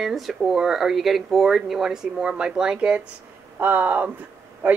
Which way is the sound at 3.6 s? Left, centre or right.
Right.